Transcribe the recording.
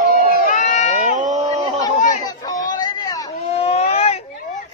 โอ้ โอ้ย